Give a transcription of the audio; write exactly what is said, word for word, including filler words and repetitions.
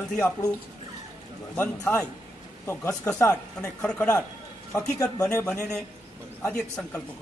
આપણું બંધ થાય તો ઘસઘસાટ અને ખડખડાટ હકીકત બને બનેને આજે એક સંકલ્પ.